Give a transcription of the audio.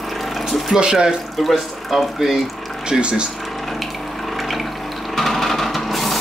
To flush out the rest of the juices.